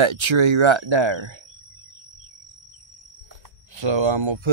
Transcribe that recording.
That tree right there. So I'm gonna put